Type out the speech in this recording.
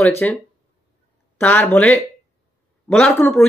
করেছে তার বলার কোনো প্রয়োজন।